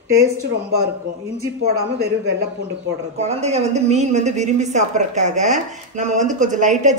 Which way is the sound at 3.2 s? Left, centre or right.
Right.